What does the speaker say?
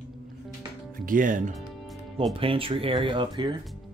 Again, little pantry area up here.